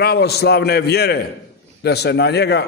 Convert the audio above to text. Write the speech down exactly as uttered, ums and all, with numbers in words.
Pravoslavne vjere, da se na njega.